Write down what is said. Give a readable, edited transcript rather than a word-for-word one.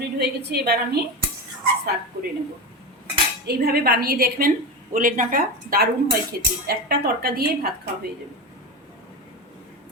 হয়ে গেছে, এবার আমি সার্ভ করে নেব। এইভাবে বানিয়ে দেখবেন ওলের ডাঁটা দারুণ হয় খেতে। একটা তরকা দিয়ে ভাত খাওয়া হয়ে যাবে।